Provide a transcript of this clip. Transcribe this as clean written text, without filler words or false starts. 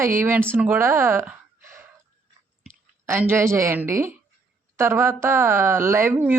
ఈవెంట్స్ను కూడా ఎంజాయ్ చేయండి. తర్వాత లైవ్.